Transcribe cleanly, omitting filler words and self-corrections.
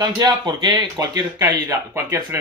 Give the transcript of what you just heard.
Porque cualquier caída, cualquier